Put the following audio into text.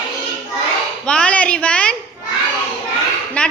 Valarivan.